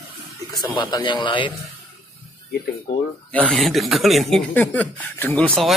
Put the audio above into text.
Di kesempatan yang lain. Ini dengkul. Ya, ini dengkul ini. Dengkul soek.